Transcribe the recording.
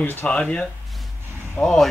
Who's Todd yet? Oh.